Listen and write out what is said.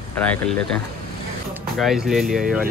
Try कर लेते हैं। गाइस ले लिया ये वाले।